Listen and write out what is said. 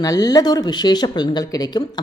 நல்லதொரு விசேஷ பலன்கள் கிடைக்கும்.